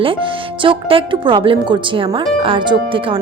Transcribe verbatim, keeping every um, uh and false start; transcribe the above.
চোখটা একটু প্রবলেম করছে আমার, আর চোখ থেকে।